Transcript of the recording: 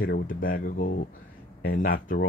Hit her with the bag of gold and knocked her